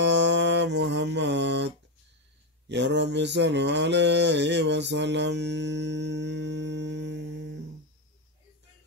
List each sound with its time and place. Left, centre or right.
0.0 s music: right
2.7 s mantra: right